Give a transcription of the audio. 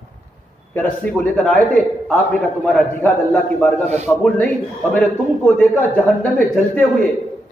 कि रस्सी को लेकर आए थे, आपने कहा तुम्हारा जिहाद अल्लाह की बारगाह में कबूल नहीं, और मैंने तुमको देखा जहन्नम में जलते हुए।